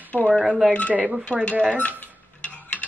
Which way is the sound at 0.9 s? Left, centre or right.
Right.